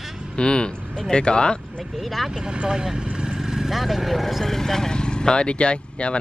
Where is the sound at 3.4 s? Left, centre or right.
Centre.